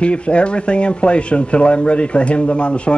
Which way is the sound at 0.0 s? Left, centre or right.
Left.